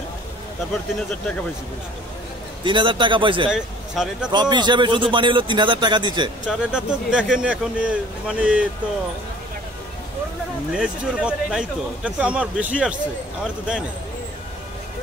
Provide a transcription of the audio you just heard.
তারপর 3000 টাকা পাইছি পুরস্কার। 3000 টাকা পাইছে স্যার। এটা ট্রফি হিসেবে শুধু মানে হলো 3000 টাকা দিচ্ছে। স্যার এটা তো দেখেন এখন মানে তো ন্যায্যর পথ নাই তো, এটা তো আমার বেশি আসছে, আমার তো দেয় নাই।